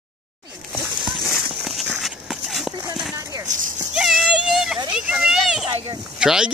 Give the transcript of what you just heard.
Just pretend I'm not here. Ready? Come and get me, tiger. Try again.